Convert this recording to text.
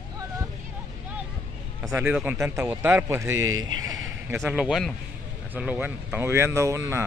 Ha salido contenta a votar, pues, y eso es lo bueno. Eso es lo bueno. Estamos viviendo una